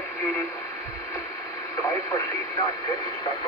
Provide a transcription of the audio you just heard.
Drei verschiedene Antennenstandorte.